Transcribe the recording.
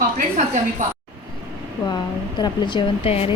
पापलेट खाते आम्ही. वाव, तर आपलं जेवण तयार आहे.